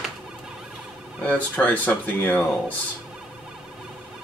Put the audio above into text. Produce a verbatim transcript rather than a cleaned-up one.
Let's try something else.